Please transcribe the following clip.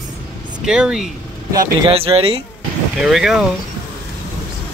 Scary. You guys ready? Here we go.